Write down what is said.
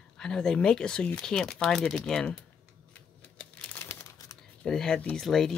I know they make it so you can't find it again. But it had these lady